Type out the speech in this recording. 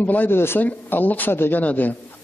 Былайды десенг, аллыкъса», — деген эди.